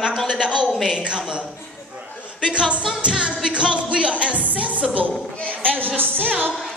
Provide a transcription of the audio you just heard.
Not going to let the old man come up. Because sometimes because we are accessible as yourself,